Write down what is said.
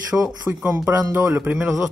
Yo fui comprando los primeros dos.